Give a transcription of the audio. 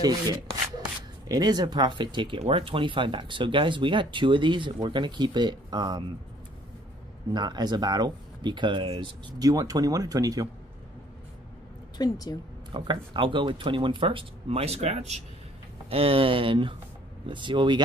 Ticket. It is a profit ticket. We're at 25 back. So, guys, we got two of these. We're going to keep it not as a battle because... Do you want 21 or 22? 22. Okay. I'll go with 21 first. My scratch. And let's see what we got.